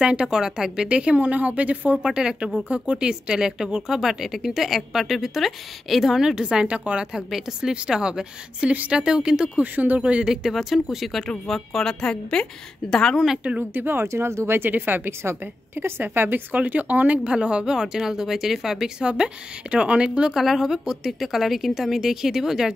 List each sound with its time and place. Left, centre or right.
0.0 s speech: centre
2.0 s a woman's voice: centre
7.2 s a woman's voice: centre
9.6 s a woman's voice: right; by 13.2 s centre
13.4 s speech: right
13.7 s speech: right
14.0 s speech: right
14.6 s a woman's voice: right; by 20.3 s centre
20.3 s speech: centre